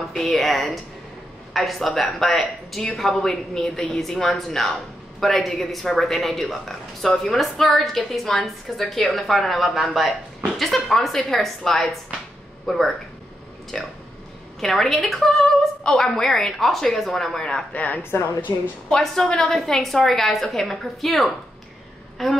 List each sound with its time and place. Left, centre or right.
0.1 s speech: centre
15.8 s a woman's voice: centre
17.7 s a woman's voice: left
18.9 s speech: centre